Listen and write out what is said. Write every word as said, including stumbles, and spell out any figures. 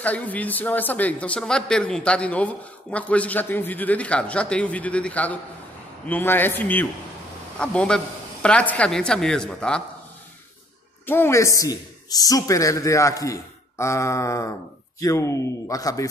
Cair o vídeo, você já vai saber. Então você não vai perguntar de novo uma coisa que já tem um vídeo dedicado. Já tem um vídeo dedicado numa F mil. A bomba é praticamente a mesma, tá? Com esse Super L D A aqui, ah, que eu acabei